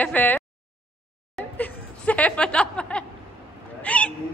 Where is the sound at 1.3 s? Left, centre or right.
Centre.